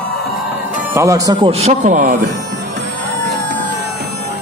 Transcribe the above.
Tālāk sakot šokolādi.